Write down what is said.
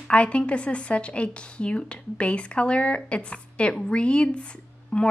I think this is such a cute base color. It reads more